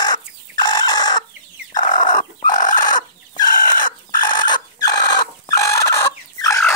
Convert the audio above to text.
(no speech)